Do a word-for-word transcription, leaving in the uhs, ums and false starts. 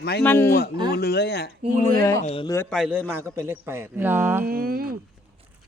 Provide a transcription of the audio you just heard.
ไหม มัน งูอะงูเลื้อยอ่ะ งูเลื้อย เออเลื้อยไปเลื้อยมาก็เป็นเลขแปด เหรอ อืม